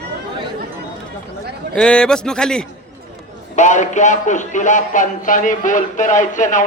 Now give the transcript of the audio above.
ए बस no खाली. बारक्या कुस्तीला पंचाने बोलत राहायचं.